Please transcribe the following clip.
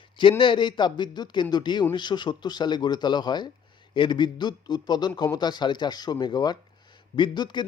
চেন্নাইয়ের এই তাপবিদ্যুৎ কেন্দ্রটি 1970 সালে গড়ে তোলা হয়। এর বিদ্যুৎ উৎপাদন ক্ষমতা 450 মেগাওয়াট। বিদ্যুৎ কেন্দ্র।